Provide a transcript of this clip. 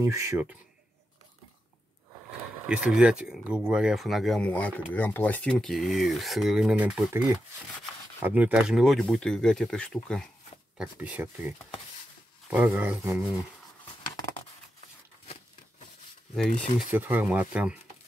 Не в счет. Если взять, грубо говоря, фонограмму от грампластинки и современный MP3, одну и та же мелодию будет играть эта штука, так, 53, по-разному. В зависимости от формата.